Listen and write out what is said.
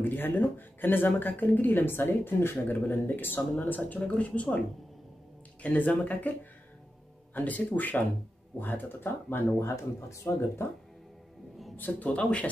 እንግዲህ ያለ ነው። ከነዛ መካከል እንግዲህ ለምሳሌ ትንሽ ነገር ብለን እንደ ቂሷ የምናነሳቸው ነገሮች ብዙ አሉ። ከነዛ መካከል አንድ ሴት ውሻን ውሃ ጠጥታ፣ ማነው ውሃ ጠምቷት እሷ ገብታ ስትወጣ ውሻ